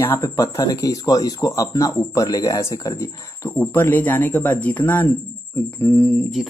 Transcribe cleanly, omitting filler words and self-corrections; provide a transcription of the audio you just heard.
यहाँ पे पत्थर रखे, इसको अपना ऊपर ले गए, ऐसे कर दिए। तो ऊपर ले जाने के बाद जितना।